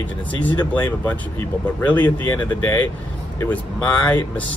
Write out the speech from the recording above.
And it's easy to blame a bunch of people, but really at the end of the day, it was my mistake.